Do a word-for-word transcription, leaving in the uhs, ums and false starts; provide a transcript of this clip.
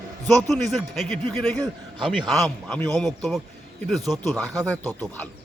যত নিজে ঢেকে ঢুকে রেখে আমি হাম আমি অমক তমক, এটা যত রাখা যায় তত ভালো।